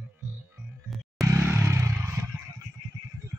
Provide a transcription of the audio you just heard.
(no speech)